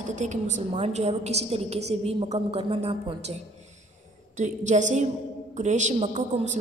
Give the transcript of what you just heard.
थे कि मुसलमान जो है वो किसी तरीके से भी मक्का मुकर्रमा ना पहुँचे। तो जैसे ही कुरैश मक्का को।